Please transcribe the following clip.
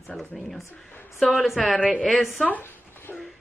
A los niños. So, les agarré eso.